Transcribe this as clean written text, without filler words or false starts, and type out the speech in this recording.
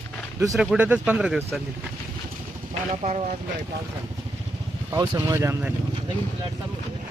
दुसऱ्या कुठेतच 15 दिवस चालले. पाला पार वाजलाय पावसाने. पावसामुळे जाम झाले. नवीन प्लॅट चालू होतो.